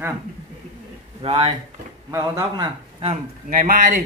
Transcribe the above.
Rồi mời hột tóc nè. Ngày mai đi.